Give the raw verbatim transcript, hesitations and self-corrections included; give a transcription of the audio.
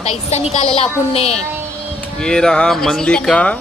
पैसा निकालेला आपण ने. ये रहा मंदी का.